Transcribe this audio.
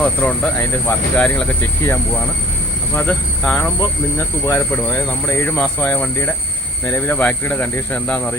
എത്ര ഉണ്ട്, അതിന്റെ ബാക്കി കാര്യങ്ങളൊക്കെ ചെക്ക് ചെയ്യാൻ പോവാണ്. അപ്പോൾ അത് കാണുമ്പോൾ നിങ്ങൾക്ക് ഉപകാരപ്പെടും. അതായത് നമ്മുടെ 7 മാസമായ വണ്ടിയുടെ നിലവിലെ ബാറ്ററിയുടെ കണ്ടീഷൻ എന്താണെന്ന്.